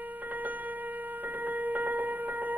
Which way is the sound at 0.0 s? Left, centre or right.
Right.